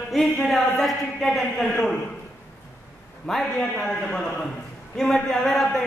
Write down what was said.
If media was restricted and controlled. My dear knowledgeable opponents, you might be aware of the